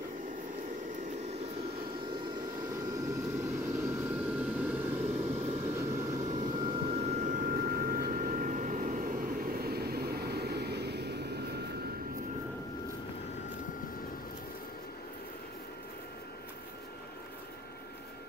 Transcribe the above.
(no speech)